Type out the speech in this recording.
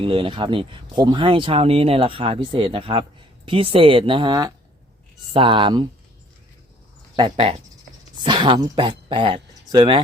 ๆเลยนะครับนี่ผมให้เช้านี้ในราคาพิเศษนะครับ พิเศษนะฮะ388 388 สวยไหม